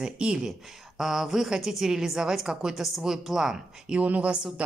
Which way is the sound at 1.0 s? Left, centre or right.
Centre.